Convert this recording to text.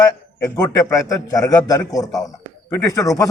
ఎగ్గొట్టే ప్రయత్నం జరగద్దని కోరుతా ఉన్నా. పిటిషనర్.